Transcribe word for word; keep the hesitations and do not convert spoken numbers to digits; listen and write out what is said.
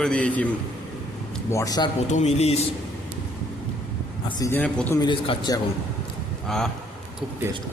দিয়েছি। বর্ষার প্রথম ইলিশ আর সিজনের প্রথম ইলিশ খাচ্ছে এখন। আহ, খুব টেস্ট।